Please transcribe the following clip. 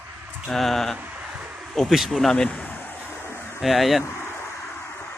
Office po namin. Kaya ayan.